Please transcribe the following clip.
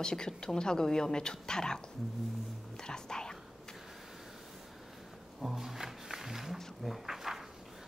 것이 교통사고 위험에 좋다라고 들었어요. 네.